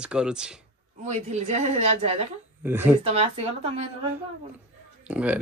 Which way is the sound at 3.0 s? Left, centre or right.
Right.